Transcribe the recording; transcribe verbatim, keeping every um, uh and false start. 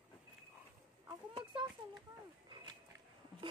Ako magsasalo ka.